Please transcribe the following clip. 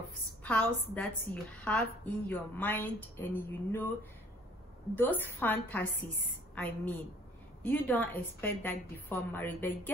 Spouse that you have in your mind and you know those fantasies, I mean, you don't expect that before marriage, but